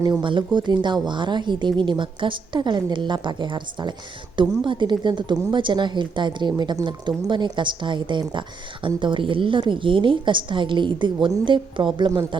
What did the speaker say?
ನೀವು ಮಲಗೋದ್ರಿಂದ ವಾರಾಹಿ ದೇವಿ ನಿಮ್ಮ ಕಷ್ಟಗಳನ್ನೆಲ್ಲ ಬಗೆಹರಿಸ್ತಾಳೆ. ತುಂಬ ದಿನದಿಂದ ತುಂಬ ಜನ ಹೇಳ್ತಾ ಇದ್ರಿ, ಮೇಡಮ್ ನನಗೆ ತುಂಬಾ ಕಷ್ಟ ಇದೆ ಅಂತ. ಅಂಥವ್ರು ಎಲ್ಲರೂ ಏನೇ ಕಷ್ಟ ಆಗಲಿ, ಇದು ಒಂದೇ ಪ್ರಾಬ್ಲಮ್ ಅಂತ.